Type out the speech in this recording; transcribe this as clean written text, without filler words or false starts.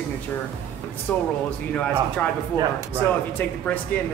Signature soul rolls, you know, as you tried before. Yeah, right. So if you take the brisket and